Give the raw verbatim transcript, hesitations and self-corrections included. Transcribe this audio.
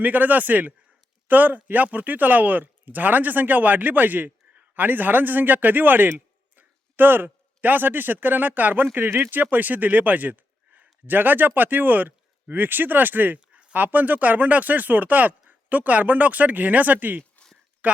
कमी करायचं असेल तर या पृथ्वीतलावर झाडांची संख्या वाढली पाहिजे आणि झाडांची संख्या कधी वाढेल तर त्यासाठी शेतकऱ्यांना कार्बन क्रेडिटचे पैसे दिले पाहिजेत. जगाच्या पातळीवर विकसित राष्ट्रे आपण जो कार्बन डायऑक्साईड सोडतात, तो कार्बन डायऑक्साईड घेण्यासाठी.